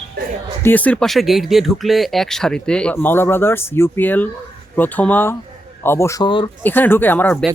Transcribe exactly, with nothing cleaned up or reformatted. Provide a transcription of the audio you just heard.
টিএসসির পাশে গেট দিয়ে ঢুকলে এক সারিতে মাওলা ব্রাদার্স, ইউপিএল, প্রথমা, অবসর। এখানে ঢুকে আমার আর ব্যাগ।